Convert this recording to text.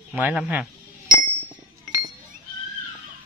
Mới lắm ha.